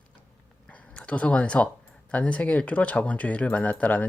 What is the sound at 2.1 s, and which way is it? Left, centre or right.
Speech, centre.